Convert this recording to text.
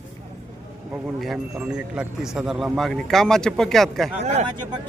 बघून घ्या मित्रांनो, 1,30,000ला मागणी. कामाचे पक्के आहात काय? कामाचे.